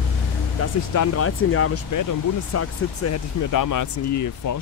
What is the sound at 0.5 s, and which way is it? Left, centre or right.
Speech, left.